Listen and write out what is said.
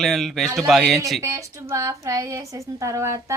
Paste బాగా వేయించి paste బాగా ఫ్రై చేసేసిన తర్వాత.